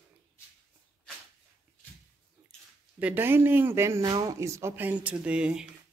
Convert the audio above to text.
The dining then now is open to the